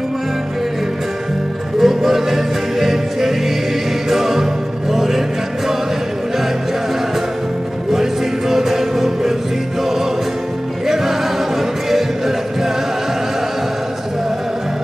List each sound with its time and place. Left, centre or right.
1.8 s music: centre
4.9 s a sound: centre
7.9 s music: centre
10.9 s music: centre